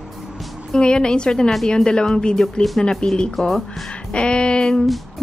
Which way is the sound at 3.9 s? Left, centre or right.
Left.